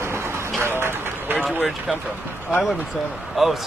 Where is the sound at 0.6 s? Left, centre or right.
Right.